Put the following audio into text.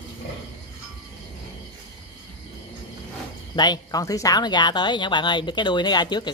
Đây, con thứ sáu nó ra tới nha các bạn ơi, cái đuôi nó ra trước kìa.